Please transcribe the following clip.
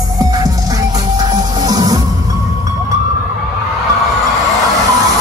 (no speech)